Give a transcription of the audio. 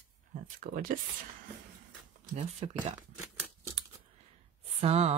That's gorgeous. What else have we got? Some.